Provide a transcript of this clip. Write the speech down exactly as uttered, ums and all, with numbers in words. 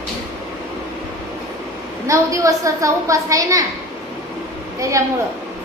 नऊ दिवसाचा उपास आहे ना, त्याच्यामुळं.